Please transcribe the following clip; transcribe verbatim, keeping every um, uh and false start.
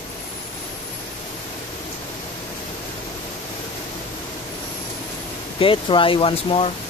Okay, try once more.